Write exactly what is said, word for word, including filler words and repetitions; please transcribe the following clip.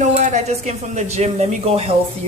Know what? I just came from the gym. Let me go healthy.